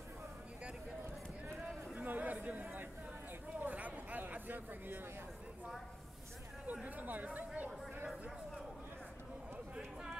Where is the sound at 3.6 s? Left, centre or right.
Right.